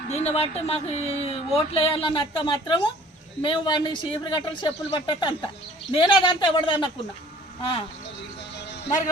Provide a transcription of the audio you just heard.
దీన్ని బట్టి మాకు ఈ ఓట్లు వేయాలని అత్త మాత్రము మేము వాడిని చీపురు గట్టలు చెప్పులు పట్టేది అంత నేనేదంతా ఎవరిదనుకున్నా. మరి.